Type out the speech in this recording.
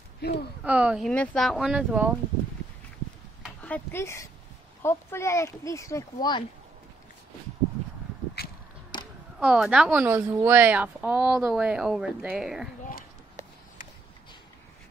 Oh, he missed that one as well. At least, hopefully I at least make one. Oh, that one was way off, all the way over there. Yeah.